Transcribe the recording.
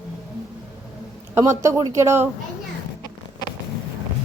അത് മൊത്തം കുടിക്കടോ.